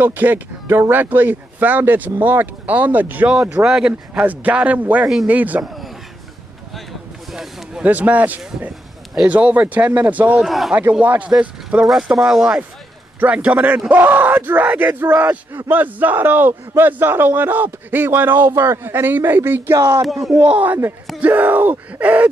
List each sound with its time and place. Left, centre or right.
0.0 s speech: right
3.6 s speech: centre
4.1 s speech: right
5.0 s speech: centre
5.4 s speech: right
7.2 s a sound: centre
7.8 s speech: right
10.4 s speech: centre
10.7 s speech: right
11.9 s speech: centre
13.2 s speech: centre